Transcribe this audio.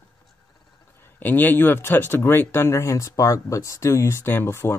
And yet you have touched the great Thunderhand spark, but still you stand before